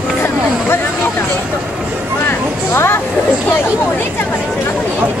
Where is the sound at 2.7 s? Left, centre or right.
Left.